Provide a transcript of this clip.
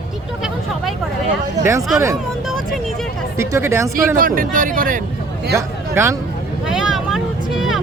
TikTok এখন সবাই করে ভাইয়া। ড্যান্স করেন? ভালো মন্দ হচ্ছে নিজের কাছে। টিকটকে ড্যান্স করেন আপু? কন্টেন্ট তৈরি করেন? গান? ভাইয়া, আমার হচ্ছে।